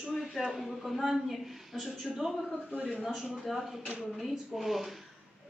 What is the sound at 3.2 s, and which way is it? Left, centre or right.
Speech, centre.